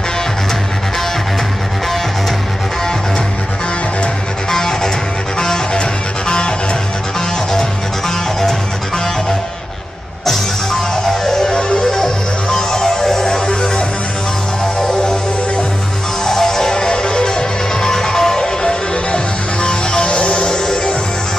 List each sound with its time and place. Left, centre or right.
4.5 s music: centre
8.4 s music: centre